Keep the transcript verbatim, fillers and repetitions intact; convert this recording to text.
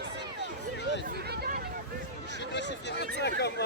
Ще краще.